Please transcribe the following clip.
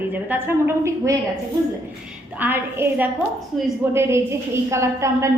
যাবে। তাছাড়া মোটামুটি হয়ে গেছে, বুঝলে। আর এই দেখো সুইচ বোর্ডের এই যে এই কালারটা আমরা।